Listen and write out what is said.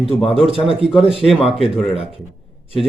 কিন্তু বাঁদর ছানা কি করে? সে মাকে ধরে রাখে। সে।